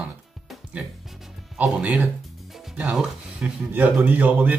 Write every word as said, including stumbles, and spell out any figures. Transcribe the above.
Heb. Nee. Abonneren. Ja hoor. Je hebt nog niet geabonneerd.